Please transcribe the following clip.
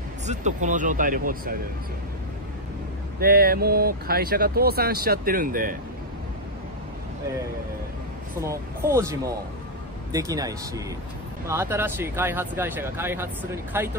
ずっとこの状態で放置されてるんですよ。で、もう会社が倒産しちゃってるんで、その工事もできないし、まあ、新しい開発会社が開発するに買い取